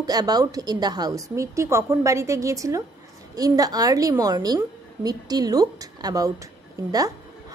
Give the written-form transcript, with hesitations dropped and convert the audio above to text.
About in the house. Mitti কখন বাড়িতে গিয়েছিল? In the early morning Mitti looked about in the